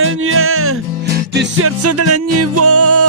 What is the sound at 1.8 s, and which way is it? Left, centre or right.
Music, right.